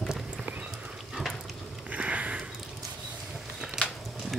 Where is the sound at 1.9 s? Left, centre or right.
Right.